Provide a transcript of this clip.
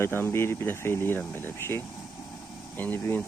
Aydan bir dəfə eləyirəm belə bir şey. İndi bu gün.